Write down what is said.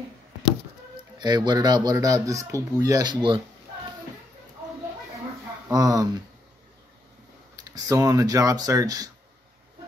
Hey, what it up, what it up? This is Poo Poo Yeshua. Still on the job search.